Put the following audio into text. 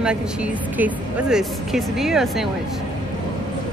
Mac and cheese, case. What's this? Quesadilla or sandwich?